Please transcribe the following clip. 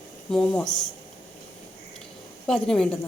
മോമോസ്. അപ്പോൾ അതിന് വേണ്ടുന്ന.